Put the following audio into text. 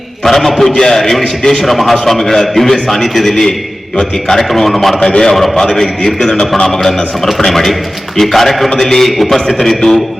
ಪರಮ ಪೂಜ್ಯ ರೇವಣಸಿದ್ದೇಶ್ವರ ಮಹಾಸ್ವಾಮಿಗಳ ದಿವ್ಯ ಸಾನ್ನಿಧ್ಯದಲ್ಲಿ ಇವತ್ತು ಈ ಕಾರ್ಯಕ್ರಮವನ್ನು ಮಾಡ್ತಾ ಇದ್ದೇವೆ. ಅವರ ಪಾದಗಳಿಗೆ ದೀರ್ಘದಂಡ ಪ್ರಣಾಮಗಳನ್ನು ಸಮರ್ಪಣೆ ಮಾಡಿ ಈ ಕಾರ್ಯಕ್ರಮದಲ್ಲಿ ಉಪಸ್ಥಿತರಿದ್ದು.